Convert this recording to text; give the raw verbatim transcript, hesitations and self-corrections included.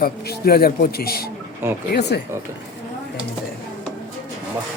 দুই হাজার পঁচিশ। ওকে। ঠিক আছে? ওকে। এই যে। বাহ।